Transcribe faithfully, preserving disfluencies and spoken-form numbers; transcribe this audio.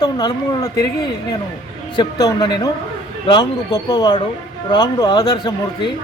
నలుమూలన తిరిగి నేను చెప్తూ ఉన్నా. నేను రాముడు గొప్పవాడు, రాముడు ఆదర్శమూర్తి.